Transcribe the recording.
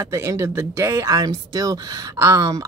At the end of the day, I'm still